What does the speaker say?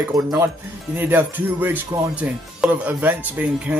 Or not, you need to have 2 weeks quarantine. A lot of events being cancelled.